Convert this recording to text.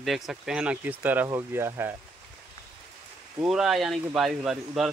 देख सकते हैं ना किस तरह हो गया है पूरा, यानी कि बारिश बारिश। उधर।